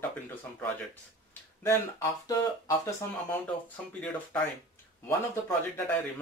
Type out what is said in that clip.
Up into some projects. Then after some amount of some period of time, one of the project that I